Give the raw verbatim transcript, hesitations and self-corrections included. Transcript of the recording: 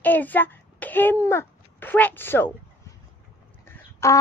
Is Kim Pretzel.